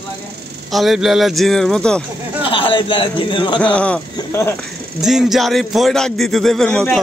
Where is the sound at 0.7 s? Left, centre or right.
Centre.